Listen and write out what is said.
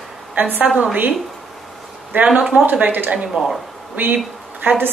And suddenly they are not motivated anymore. We had this